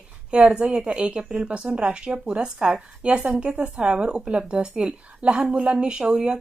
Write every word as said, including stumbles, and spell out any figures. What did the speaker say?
हे अर्ज येत्या एक एप्रिलपासून राष्ट्रीय पुरस्कार या संकेतस्थळावर उपलब्ध असतील. लहान मुलांनी शौर्य.